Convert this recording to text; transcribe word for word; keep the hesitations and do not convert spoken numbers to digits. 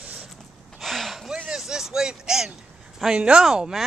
When does this wave end? I know, man.